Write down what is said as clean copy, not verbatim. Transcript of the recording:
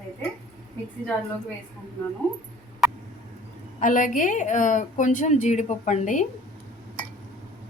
అయితే మిక్సీ జార్లోకి వేసుకుంటున్నాను. అలాగే కొంచెం జీడిపప్పు అండి.